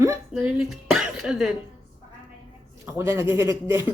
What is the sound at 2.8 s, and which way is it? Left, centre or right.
Speech, centre.